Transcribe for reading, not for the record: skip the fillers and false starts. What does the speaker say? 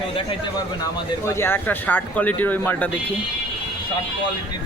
দেখাইতে পারবেন আমাদের। ওই যে আর একটা শার্ট কোয়ালিটির ওই মালটা দেখি। শার্ট কোয়ালিটির।